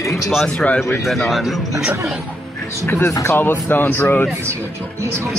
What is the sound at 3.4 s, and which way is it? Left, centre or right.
Speech, left.